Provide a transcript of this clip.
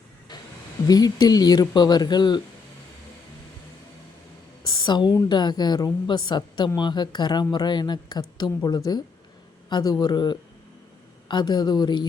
வீட்டில் இருப்பவர்கள் சவுண்டாக ரொம்ப சத்தமாக கரமுர என கத்தும் பொழுது அது ஒரு.